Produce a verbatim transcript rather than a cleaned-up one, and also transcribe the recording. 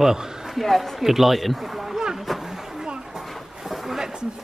Well, Yeah, it's good, good lighting. Good lighting, isn't it? Yeah. Well, let some.